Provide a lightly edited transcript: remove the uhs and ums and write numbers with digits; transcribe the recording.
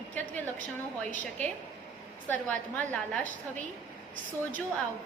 મુખ્યત્વે લક્ષણો હોઈ શકે. શરૂઆતમાં લાલાશ થવી, સોજો આવવો.